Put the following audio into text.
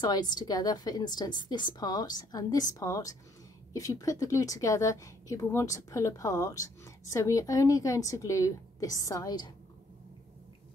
Sides together, for instance this part and this part, if you put the glue together it will want to pull apart, so we're only going to glue this side.